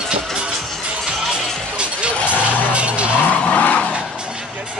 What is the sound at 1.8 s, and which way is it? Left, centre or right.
Vehicle, right.